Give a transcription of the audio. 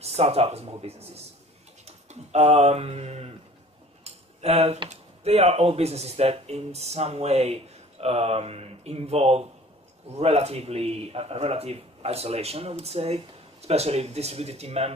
Startup and small businesses. They are all businesses that in some way involve a relative isolation, I would say, especially distributed team